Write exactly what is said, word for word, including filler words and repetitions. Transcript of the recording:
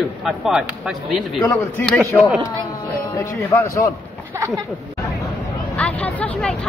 High five. Thanks for the interview. Good luck with the T V show. Thank you. Make sure you invite us on. I've had such a great time.